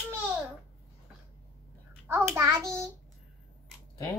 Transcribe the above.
Oh, Daddy.